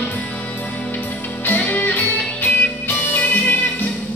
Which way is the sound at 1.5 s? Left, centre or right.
Left.